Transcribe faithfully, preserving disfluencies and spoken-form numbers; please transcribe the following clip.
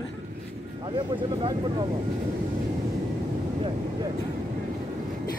அதே பொசிஷன்ல பேக் பண்ணுவாங்க.